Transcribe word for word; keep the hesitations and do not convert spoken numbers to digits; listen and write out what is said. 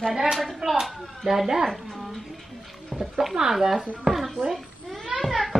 Dadar apa ceplok? Dadar. Ceplok mah agak suka anak gue.